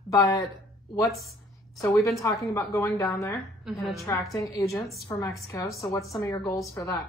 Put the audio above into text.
But so we've been talking about going down there and attracting agents for Mexico. So what's some of your goals for that?